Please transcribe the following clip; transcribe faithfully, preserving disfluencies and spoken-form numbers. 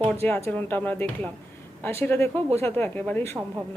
পর যে আচরণটা আমরা দেখলাম, আর সেটা দেখেও বোঝা তো একেবারেই সম্ভব না।